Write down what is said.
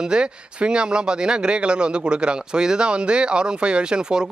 வந்து ஸ்விங் ஆம்லாம் பார்த்தீங்கன்னா கிரே கலரில் வந்து கொடுக்குறாங்க. ஸோ இதுதான் வந்து R15 version 4க்கும்.